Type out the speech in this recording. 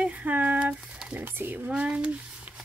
I have, let me see, 1,